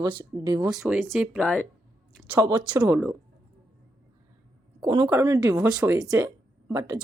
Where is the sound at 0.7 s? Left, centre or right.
Centre.